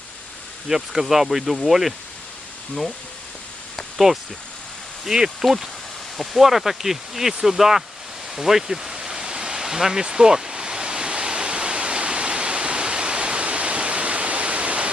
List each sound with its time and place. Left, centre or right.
0.7 s speech: centre
3.8 s a sound: centre
5.0 s speech: centre
8.4 s pink noise: centre; by 14.8 s right